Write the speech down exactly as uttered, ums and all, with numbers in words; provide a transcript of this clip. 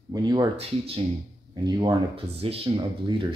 When you are teaching and you are in a position of leadership,